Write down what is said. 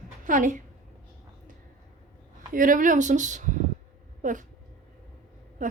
Hani görebiliyor musunuz? Bak. Bak.